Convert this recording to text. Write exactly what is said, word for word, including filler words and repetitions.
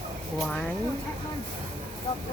One.